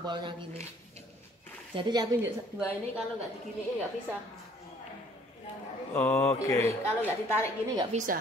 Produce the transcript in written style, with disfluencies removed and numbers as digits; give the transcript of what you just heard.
Jempolnya gini. Jadi yang tunjuk dua ini kalau nggak diginiin nggak bisa. Oke. Ini kalau nggak ditarik gini nggak bisa.